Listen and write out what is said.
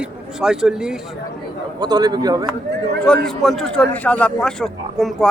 46। কত হলে বিক্রি হবে? 40, 50, 40,500 কম।